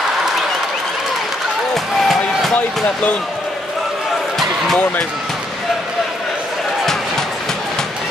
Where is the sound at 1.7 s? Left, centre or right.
Centre.